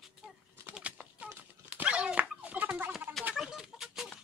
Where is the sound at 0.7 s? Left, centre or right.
Centre.